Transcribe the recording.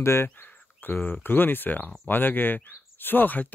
근데 그건 있어요. 만약에 수확할